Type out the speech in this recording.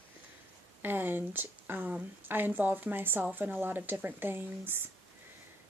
And I involved myself in a lot of different things.